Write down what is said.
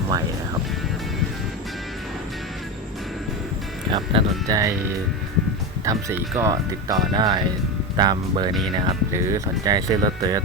ใหม่นะครับ ครับถ้าสนใจ ทำสีก็ติดต่อได้ตามเบอร์นี้นะครับ หรือสนใจซื้อรถโตโย